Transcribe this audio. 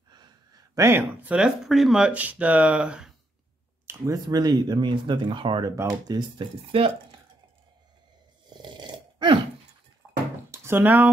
Bam. So that's pretty much the, it's really, I mean, it's nothing hard about this. Take a sip. So now